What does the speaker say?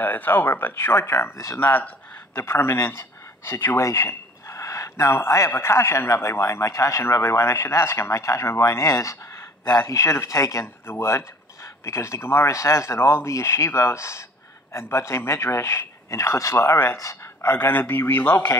It's over, but short term. This is not the permanent situation. Now, I have a kasha on Rabbi Wein. My kasha on Rabbi Wein, I should ask him. My kasha on Rabbi Wein is that he should have taken the wood, because the Gemara says that all the yeshivos and Batei Midrash in Chutz La'aretz are going to be relocated.